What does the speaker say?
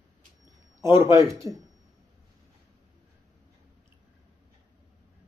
Avrupa'ya gitti.